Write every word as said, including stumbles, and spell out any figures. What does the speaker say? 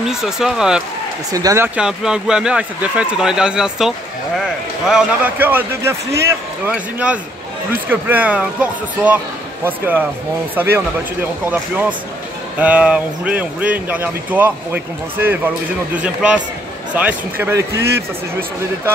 Ce soir, c'est une dernière qui a un peu un goût amer avec cette défaite dans les derniers instants. Ouais, ouais, on avait à cœur de bien finir devant un gymnase plus que plein encore ce soir, parce qu'on savait, on a battu des records d'affluence. Euh, on voulait, on voulait une dernière victoire pour récompenser et valoriser notre deuxième place. Ça reste une très belle équipe, ça s'est joué sur des détails.